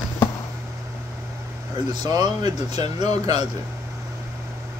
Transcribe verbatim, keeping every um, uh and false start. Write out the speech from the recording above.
Heard the song at the Shenandoah concert.